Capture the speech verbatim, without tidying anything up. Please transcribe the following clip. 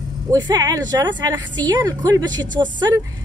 ويفعل الجرس على اختيار الكل باش يتوصل.